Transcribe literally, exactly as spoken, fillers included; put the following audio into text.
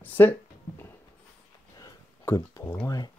Sit. Good boy.